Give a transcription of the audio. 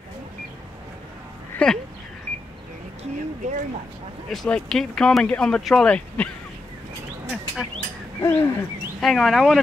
Thank you very much. It's like, keep calm and get on the trolley. Hang on, I want to